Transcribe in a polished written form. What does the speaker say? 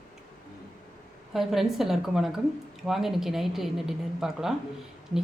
Hi friends, எல்லாருக்கும் வணக்கம். வாங்க, இன்றைக்கி நைட்டு என்ன டின்னர்னு பார்க்கலாம். இன்றைக்கி.